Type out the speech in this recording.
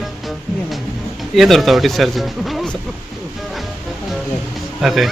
ಏದರ್ತಾವ discharge ಅದೇ.